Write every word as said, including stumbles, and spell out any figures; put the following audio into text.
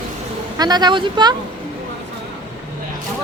하나 사고 싶어?